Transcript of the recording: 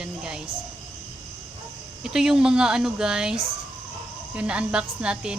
Yan guys. Ito yung mga ano guys, yung na-unbox natin.